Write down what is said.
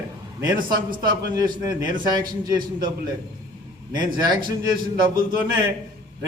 నేను శంకుస్థాపన చేసిన, నేను శాంక్షన్ చేసిన డబ్బులే. నేను శాంక్షన్ చేసిన డబ్బులతోనే.